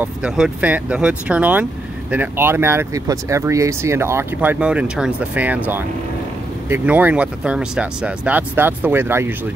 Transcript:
If the hoods turn on, then it automatically puts every AC into occupied mode and turns the fans on, ignoring what the thermostat says. That's the way that I usually